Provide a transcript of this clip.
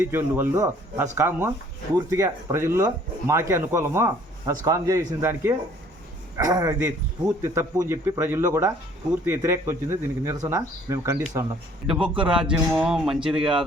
వాళ్ళు ఆ స్కామ్ పూర్తిగా ప్రజల్లో మాకే అనుకూలము. ఆ స్కామ్ చేసిన దానికి ఇది పూర్తి తప్పు అని చెప్పి ప్రజల్లో కూడా పూర్తి వ్యతిరేకత వచ్చింది. దీనికి నిరసన మేము ఖండిస్తున్నాం. రెడ్ బుక్ రాజ్యము మంచిది కాదు.